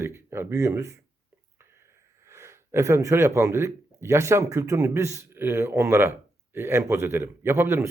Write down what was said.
Yani büyüğümüz. Efendim şöyle yapalım dedik. Yaşam kültürünü biz onlara empoze edelim. Yapabilir misin?